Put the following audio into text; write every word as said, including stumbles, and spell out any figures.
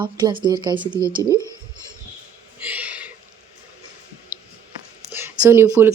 Half glass ನೀರು ಕಾಯಿಸಿದ್ದೀನಿ. So ನೀವು full.